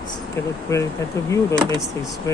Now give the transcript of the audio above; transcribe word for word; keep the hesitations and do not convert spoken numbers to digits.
Get a very better view, though. This is where.